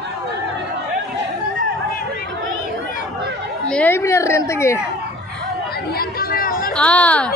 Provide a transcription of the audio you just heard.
లేపినారు ఎంతకి.